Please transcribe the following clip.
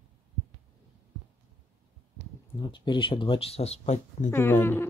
Ну, теперь еще 2 часа спать на диване.